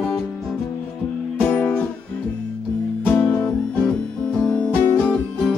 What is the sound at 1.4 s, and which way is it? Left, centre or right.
Music, centre.